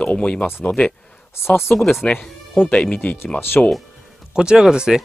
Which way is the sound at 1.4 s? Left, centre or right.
Left.